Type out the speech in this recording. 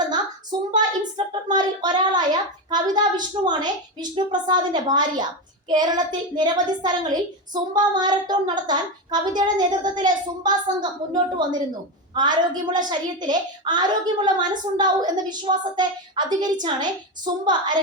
Zumba ഇൻസ്ട്രക്ടർമാരിൽ ഒരാളായ കവിത വിഷ്ണുവാണ് വിഷ്ണു പ്രസാദിന്റെ ഭാര്യ. കേരളത്തിൽ നിരവധി സ്ഥലങ്ങളിൽ സുംബ മാരത്തോൺ നടത്താൻ കവിതയുടെ നേതൃത്വത്തിലെ സുംബ സംഘം മുന്നോട്ട് വന്നിരുന്നു. ആരോഗ്യമുള്ള ശരീരത്തിലെ ആരോഗ്യമുള്ള മനസ്സുണ്ടാവൂ എന്ന വിശ്വാസത്തെ അധികരിച്ചാണ് സുംബ.